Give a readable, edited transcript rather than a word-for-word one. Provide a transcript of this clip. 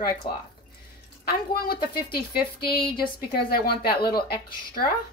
Dry cloth. I'm going with the 50-50 just because I want that little extra.